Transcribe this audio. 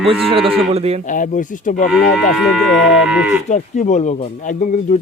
বৈশিষ্ট্যটা দর্শক বলে দিন। বৈশিষ্ট্য বকনা তো আসলে বৈশিষ্ট্য আর কি বলবো কোন, একদম কিন্তু দুই।